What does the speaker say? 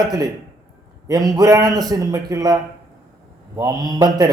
എമ്പുരാൻ എന്ന സിനിമയ്ക്കുള്ള വമ്പൻ.